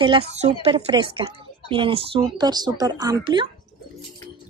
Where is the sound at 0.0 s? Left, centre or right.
Centre.